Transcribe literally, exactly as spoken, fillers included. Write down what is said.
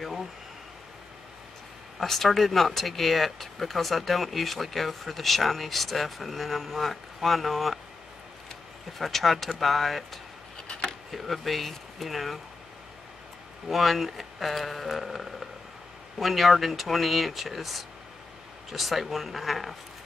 I started not to get because I don't usually go for the shiny stuff, and then I'm like, why not? If I tried to buy it, it would be, you know, one, uh, one yard and twenty inches. Just say one and a half.